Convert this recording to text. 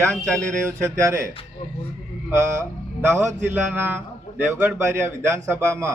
અભિયાન ચાલી રહ્યું છે ત્યારે દાહોદ જિલ્લાના દેવગઢ બારિયા વિધાનસભામાં.